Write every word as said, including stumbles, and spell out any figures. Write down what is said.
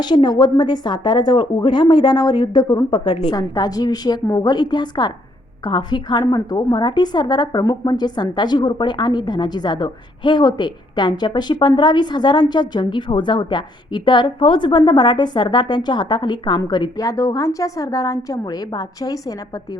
सोळाशे नव्वदमध्ये साताऱ्याजवळ उघड्या मैदानावर युद्ध करून पकडले. संताजीविषयक मोगल इतिहासकार काफी खान म्हणतो, मराठी सरदारात प्रमुख म्हणजे संताजी घोरपडे आणि धनाजी जाधव हे होते. त्यांच्यापाशी पंधरा वीस हजारांच्या जंगी फौजा होत्या. इतर फौजबंद मराठे सरदार त्यांच्या हाताखाली काम करीत. या दोघांच्या सरदारांच्यामुळे बादशाही सेनापती.